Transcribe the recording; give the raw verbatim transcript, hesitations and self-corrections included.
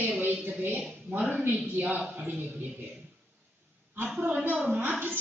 வைத்த பெயர் மருள் நீக்கியார் அப்படிங்கக்கூடிய பெயர். அப்புறம் வந்து அவர் மாற்று.